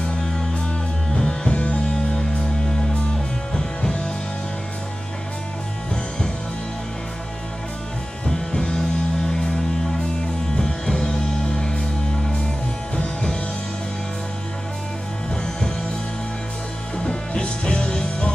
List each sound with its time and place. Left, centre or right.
1.1 s music: centre
1.5 s music: left
3.5 s music: centre
8.3 s music: centre
10.6 s music: centre
12.9 s music: left
16.9 s music: left